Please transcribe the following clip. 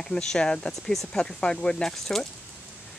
In the shed. That's a piece of petrified wood next to it.